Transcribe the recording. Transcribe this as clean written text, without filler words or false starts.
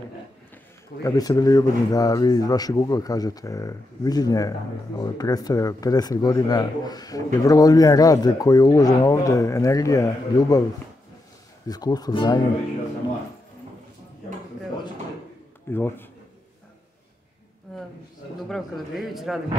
Da biste bili ljubazni da vi iz vašeg ugla kažete viđenje ove predstave 50 godina je vrlo ozbiljan rad koji je uložen ovde, energija, ljubav, iskustvo, znanje. Izvolite. Dubravka Dobrijević, radim.